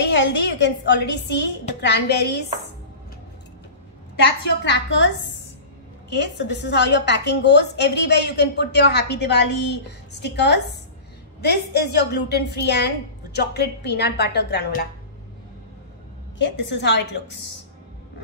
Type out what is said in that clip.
Healthy. You can already see the cranberries. That's your crackers. Okay, so this is how your packing goes. Everywhere you can put your Happy Diwali stickers. This is your gluten-free and chocolate peanut butter granola. Okay, this is how it looks.